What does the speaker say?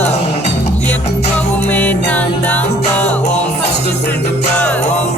எப்பவுமே நான் தான்ப்பா உன் ஃபர்ஸ்ட் ஃப்ரெண்டுப்பா. உன்.